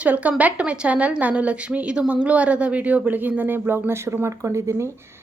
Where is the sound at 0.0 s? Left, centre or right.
Centre.